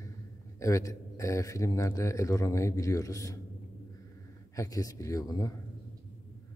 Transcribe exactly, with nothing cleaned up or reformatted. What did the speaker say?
Evet, e, filmlerde Elorana'yı biliyoruz. Herkes biliyor bunu.